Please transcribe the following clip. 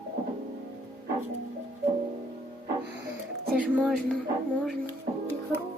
Це ж можна ігру.